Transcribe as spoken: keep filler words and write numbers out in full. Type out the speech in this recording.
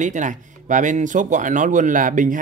lít như này. Và bên shop gọi nó luôn là bình.